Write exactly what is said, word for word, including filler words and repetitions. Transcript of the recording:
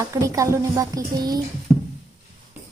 આકડી કાલુની બાકી છે ઈ.